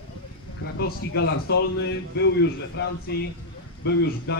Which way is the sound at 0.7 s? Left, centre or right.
Left.